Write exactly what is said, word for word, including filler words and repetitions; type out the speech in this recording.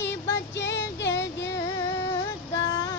बचेंगे दिलदार।